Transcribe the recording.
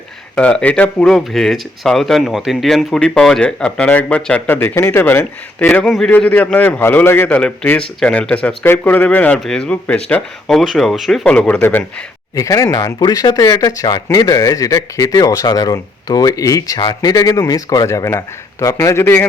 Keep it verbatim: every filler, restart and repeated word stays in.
আহ, এটা পুরো veg, south আর north Indian ফুডই পাওয়া যায়। আপনারা একবার চাটটা দেখে নিতে পারেন। তো এরকম ভিডিও যদি আপনাদের ভালো লাগে, তাহলে প্লিজ চ্যানেলটা সাবস্ক্রাইব করে দেবেন আর ফেসবুক পেজটা অবশ্যই অবশ্যই ফলো করে দেবেন। এখানে নানপুরির সাথে একটা চাটনি দেয়, যেটা খেতে অসাধারণ। তো এই চাটনিটা কিন্তু মিস করা যাবে না। তো আপনারা যদি এখানে